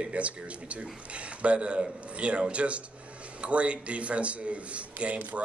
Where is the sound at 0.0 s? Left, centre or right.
Right.